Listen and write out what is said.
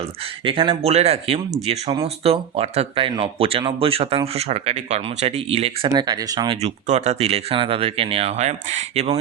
এখানে বলে রাখি, যে সমস্ত অর্থাৎ প্রায় 95% সরকারি কর্মচারী ইলেকশনের কাজের সঙ্গে যুক্ত, অর্থাৎ ইলেকশনে তাদেরকে নেওয়া হয় এবং।